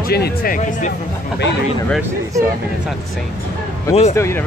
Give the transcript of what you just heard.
Virginia Tech is different from Baylor University, so I mean it's not the same. But it's still university.